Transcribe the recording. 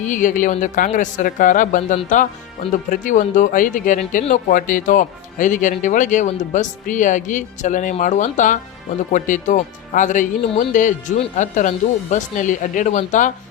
ಈಗಾಗಲೇ ಒಂದು ಕಾಂಗ್ರೆಸ್ ಸರ್ಕಾರ ಬಂದಂಥ ಒಂದು ಪ್ರತಿಯೊಂದು 5 ಗ್ಯಾರಂಟಿಯನ್ನು ಕೊಟ್ಟಿತ್ತು. 5 ಗ್ಯಾರಂಟಿ ಒಳಗೆ ಒಂದು ಬಸ್ ಫ್ರೀಯಾಗಿ ಚಲನೆ ಮಾಡುವಂಥ ಒಂದು ಕೊಟ್ಟಿತ್ತು. ಆದರೆ ಇನ್ನು ಮುಂದೆ ಜೂನ್ 10ರಂದು ಬಸ್ನಲ್ಲಿ ಅಡ್ಡಾಡುವಂಥ.